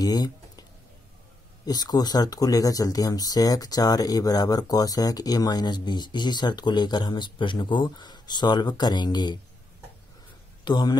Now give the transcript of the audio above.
ये इसको शर्त को लेकर चलते हैं हम, सेक 4a बराबर cosec A minus B, इसी शर्त को लेकर हम इस प्रश्न को सॉल्व करेंगे। तो हमने।